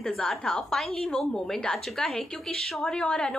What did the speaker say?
इंतजार था, फाइनली वो मोमेंट आ चुका है क्योंकि शौर्य और अनु।